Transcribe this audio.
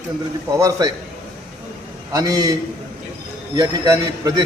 चंद्रजी पवार साहेब आणि या ठिकाणी प्रदेश.